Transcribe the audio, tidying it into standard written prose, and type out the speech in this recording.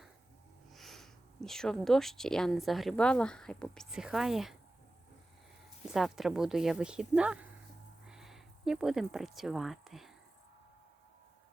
Йшов дощ, я не загрібала, хай попідсихає. Завтра буду я вихідна і будемо працювати.